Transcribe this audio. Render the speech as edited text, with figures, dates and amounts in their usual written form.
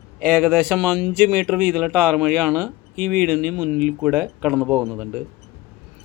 ഏകദേശം 5 മീറ്റർ വീതിയുള്ള ടാർ വഴിയാണ് ഈ വീടിന് മുന്നിൽ കൂടെ കടന്നു പോകുന്നതുണ്ട്.